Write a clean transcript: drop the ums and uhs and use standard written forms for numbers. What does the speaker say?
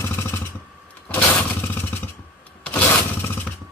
(no speech)